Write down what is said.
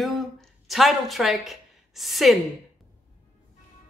Title track, Sin.